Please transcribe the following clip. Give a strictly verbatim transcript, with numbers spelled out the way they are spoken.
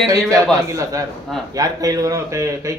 ನೀವೇ ಬಾಸ್. ಇಲ್ಲ ಸರ್. ಹಾ. ಯಾರ ಕೈಲಿ ಕೈ ಕೈ.